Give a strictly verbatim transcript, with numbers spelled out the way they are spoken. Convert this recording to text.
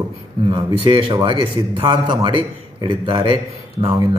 ವಿಶೇಷವಾಗಿ ಸಿದ್ಧಾಂತ ಮಾಡಿ ಹೇಳಿದ್ದಾರೆ. ನಾವು ಇನ್ನು.